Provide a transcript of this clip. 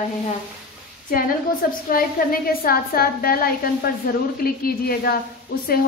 रहे हैं। चैनल को सब्सक्राइब करने के साथ साथ बेल आइकन पर ज़रूर क्लिक कीजिएगा, उससे।